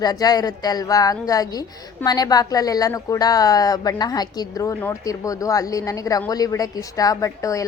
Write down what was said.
ರಜಾ ಇರುತ್ತೆ ಅಲ್ವಾ, ಹಂಗಾಗಿ ಮನೆ ಬಾಗ್ಲಲ್ಲೆಲ್ಲನೂ ಕೂಡ ಬಣ್ಣ ಹಾಕಿದ್ರು, ನೋಡ್ತಿರ್ಬೋದು. ಅಲ್ಲಿ ನನಗೆ ರಂಗೋಲಿ ಬಿಡೋಕೆ ಇಷ್ಟ, ಬಟ್.